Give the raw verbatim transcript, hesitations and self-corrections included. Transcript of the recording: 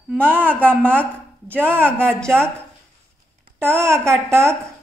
म आगा मग, ज आगा जग, ट आगा टग।